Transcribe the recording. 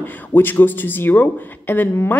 which goes to 0, and then